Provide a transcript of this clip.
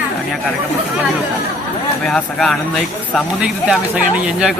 आणि या कार्यक्रमात सहभागी होतात. त्यामुळे हा सगळा आनंद एक सामुदायिकरित्या आम्ही सगळ्यांनी एन्जॉय.